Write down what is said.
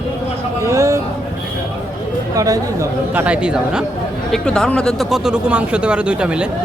কাটাইতেই যাবে। কাটাইতেই যাবে না? একটু ধারণা দেন তো কতটুকু মাংস হতে পারে দুইটা মিলে?